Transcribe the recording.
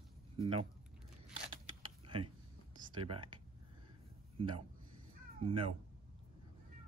No. Hey, stay back. No. No.